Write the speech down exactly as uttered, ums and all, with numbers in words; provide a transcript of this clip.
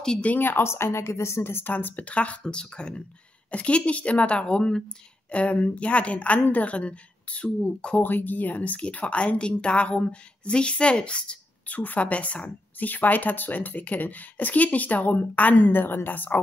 Die Dinge aus einer gewissen Distanz betrachten zu können. Es geht nicht immer darum, ähm, ja, den anderen zu korrigieren. Es geht vor allen Dingen darum, sich selbst zu verbessern, sich weiterzuentwickeln. Es geht nicht darum, anderen das